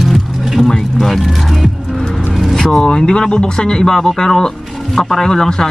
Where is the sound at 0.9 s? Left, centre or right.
Centre.